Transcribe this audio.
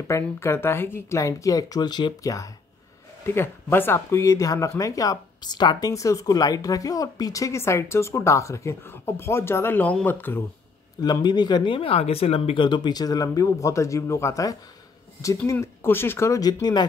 Depend करता है कि क्लाइंट की एक्चुअल शेप क्या है, ठीक है। बस आपको ये ध्यान रखना है कि आप स्टार्टिंग से उसको लाइट रखें और पीछे की साइड से उसको डार्क रखें, और बहुत ज़्यादा लॉन्ग मत करो, लंबी नहीं करनी है, मैं आगे से लंबी कर दो पीछे से लंबी, वो बहुत अजीब लुक आता है। जितनी कोशिश करो जितनी।